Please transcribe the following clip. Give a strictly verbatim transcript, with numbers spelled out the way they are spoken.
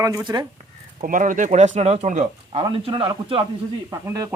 చూపించరే. కుమారుడు అయితే కొడేస్తున్నాడు చూడండి. అలా నించున్నాడు, అలా కూర్చొని అలా తీసేసి పక్కన.